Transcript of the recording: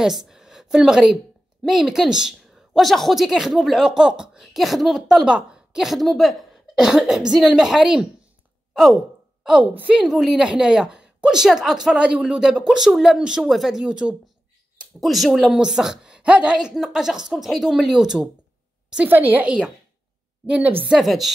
الناس في المغرب، ما يمكنش. واش اخوتي كيخدموا بالعقوق، كيخدموا بالطلبه، كيخدموا بزنا المحارم، او فين ولينا حنايا؟ كلشي هاد الأطفال غادي يولوا دابا كلشي ولا مشوه في هاد اليوتيوب، كلشي ولا موسخ. هاد عائلة النقاشه خصكم تحيدوهم من اليوتيوب بصفة نهائية، لأن بزاف هادشي.